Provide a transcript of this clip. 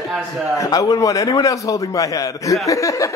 I wouldn't want anyone else holding my head. Yeah.